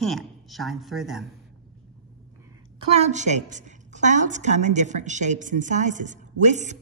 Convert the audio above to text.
Can't shine through them. Cloud shapes. Clouds come in different shapes and sizes. Wisp.